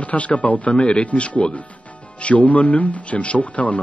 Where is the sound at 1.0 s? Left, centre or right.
Left.